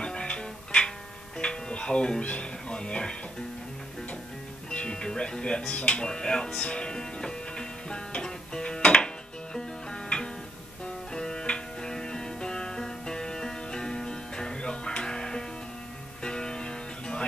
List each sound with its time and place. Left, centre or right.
0.0 s music: left
2.8 s speech: left
4.7 s speech: left
6.6 s music: left